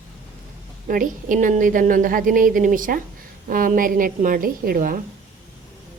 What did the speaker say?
ನೋಡಿ, ಇನ್ನೊಂದು ಇದನ್ನೊಂದು 15 ನಿಮಿಷ ಮ್ಯಾರಿನೇಟ್ ಮಾಡಿ ಇಡುವ.